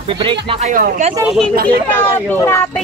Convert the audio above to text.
Break na kayo. Kasi hindi pa.